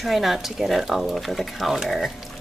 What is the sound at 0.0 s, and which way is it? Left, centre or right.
Speech, centre.